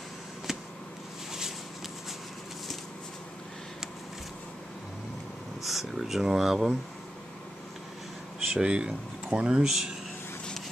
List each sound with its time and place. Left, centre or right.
0.5 s a sound: centre
5.6 s speech: centre
8.5 s speech: centre